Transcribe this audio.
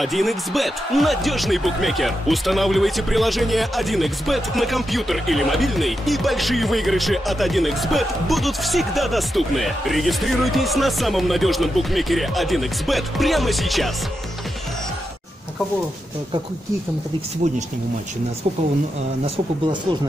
1xBet – надежный букмекер. Устанавливайте приложение 1xBet на компьютер или мобильный, и большие выигрыши от 1xBet будут всегда доступны. Регистрируйтесь на самом надежном букмекере 1xBet прямо сейчас. Какие комментарии к сегодняшнему матчу? Насколько было сложно?